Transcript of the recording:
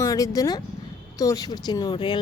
ಮಾಡಿದ್ದನ್ನು ತೋರಿಸ್ಬಿಡ್ತೀನಿ ನೋಡಿರಿ.